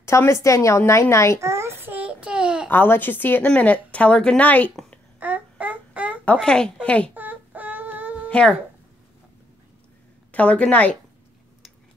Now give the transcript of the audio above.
Tell Miss Danielle night-night. I'll see it. I'll let you see it in a minute. Tell her good night. Okay, hey. Here. Tell her good night.